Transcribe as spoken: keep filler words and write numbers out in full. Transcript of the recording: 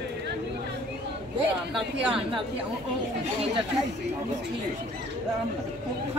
Nā te nā te o o.